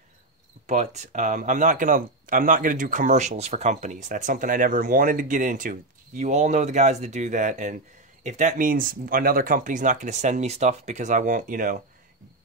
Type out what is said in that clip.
But I'm not gonna do commercials for companies. That's something I never wanted to get into. You all know the guys that do that, and if that means another company's not going to send me stuff because I won't, you know,